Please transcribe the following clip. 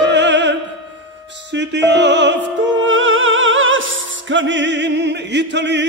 City of Tuscany in Italy.